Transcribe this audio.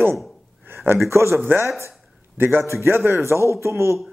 And because of that, they got together. There's a whole tumult.